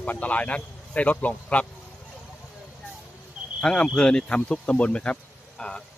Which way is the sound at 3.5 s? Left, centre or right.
Centre.